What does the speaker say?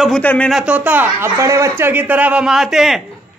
कबूतर मैना तोता। अब बड़े बच्चों की तरफ हम आते हैं।